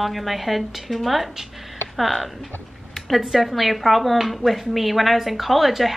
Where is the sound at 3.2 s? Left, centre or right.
Centre.